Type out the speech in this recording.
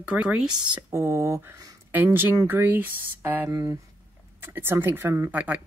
Grease or engine grease. It's something from like